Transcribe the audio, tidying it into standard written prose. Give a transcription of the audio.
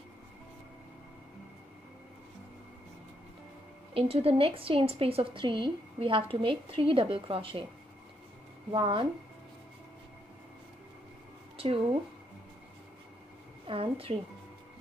Into the next chain space of 3, we have to make 3 double crochet. 1, 2 and 3.